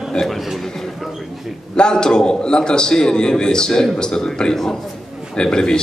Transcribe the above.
Ecco. L'altra serie invece, questo è il primo, è brevissimo.